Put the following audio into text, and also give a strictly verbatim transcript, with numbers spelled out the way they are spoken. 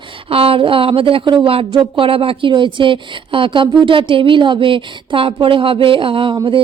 আর আমাদের এখনও ওয়ার্ড্রোব করা বাকি রয়েছে, কম্পিউটার টেবিল হবে, তারপরে হবে আমাদের।